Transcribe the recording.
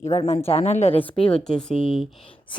ఇవాళ మన ఛానల్లో రెసిపీ వచ్చేసి.